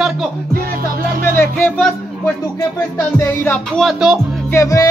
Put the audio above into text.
Arco. ¿Quieres hablarme de jefas? Pues tu jefe es tan de Irapuato que ve.